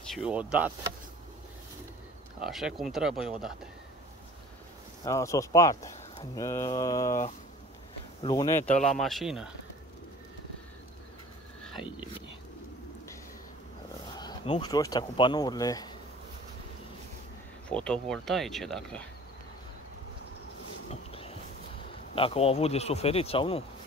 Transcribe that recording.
Și o dat așa cum trebuie o dat. S-o spart. Lunetă la mașină. Hai de mine. Nu știu ăștia cu panourile fotovoltaice dacă au avut de suferit sau nu.